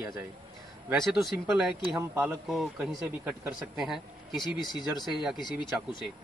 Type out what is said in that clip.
किया जाए। वैसे तो सिंपल है कि हम पालक को कहीं से भी कट कर सकते हैं, किसी भी सीजर से या किसी भी चाकू से।